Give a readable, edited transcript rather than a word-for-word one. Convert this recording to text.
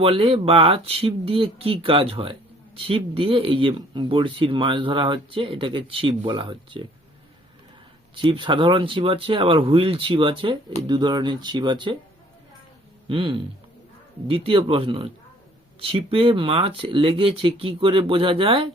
বলে বা ছিপ দিয়ে কি কাজ হয়? ছিপ দিয়ে এই যে বড়শির মাছ ধরা হচ্ছে, এটাকে ছিপ বলা হচ্ছে। ছিপ সাধারণ ছিপ আছে, আবার হুইল ছিপ আছে, এই দু ধরনের ছিপ আছে। দ্বিতীয় প্রশ্ন, ছিপে মাছ লেগেছে কি করে বোঝা যায়?